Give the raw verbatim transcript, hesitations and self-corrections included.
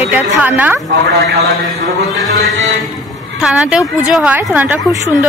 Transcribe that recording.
এটা থানা, থানাতেও পুজো হয়। থানাটা খুব সুন্দর।